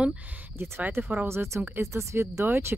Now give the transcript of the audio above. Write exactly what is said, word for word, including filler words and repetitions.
Die zweite Voraussetzung ist, dass wir Deutsche